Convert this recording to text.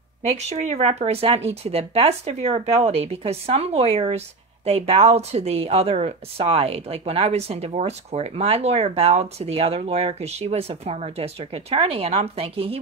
Make sure you represent me to the best of your ability, because some lawyers, they bow to the other side. Like when I was in divorce court, my lawyer bowed to the other lawyer because she was a former district attorney, and I'm thinking he